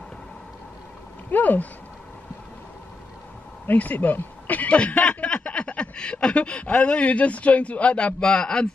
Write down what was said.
Yes. And seatbelt. I know you're just trying to add up, but.